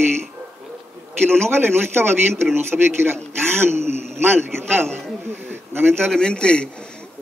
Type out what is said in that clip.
Que los nogales no estaba bien, pero no sabía que era tan mal que estaba. Lamentablemente.